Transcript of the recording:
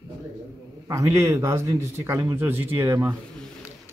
हामीले दार्जिलिङ डिस्ट्रिक्ट, कालिम्पोङ र जिटी एरियामा।